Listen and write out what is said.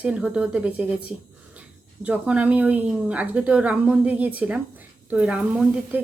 হতে হতে বেঁচে গেছি। যখন আমি ওই আজকে তো রাম মন্দির গিয়েছিলাম, তো ওই রাম মন্দির থেকে।